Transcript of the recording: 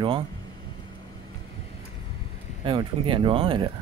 桩，还有充电桩来着。